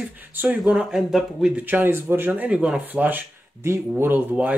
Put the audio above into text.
So you're gonna end up with the Chinese version and you're gonna flash the worldwide.